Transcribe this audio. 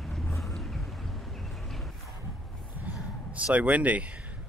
So windy.